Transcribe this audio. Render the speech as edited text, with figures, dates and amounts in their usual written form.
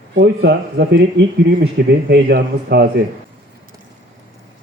Oysa zaferin ilk günüymüş gibi heyecanımız taze.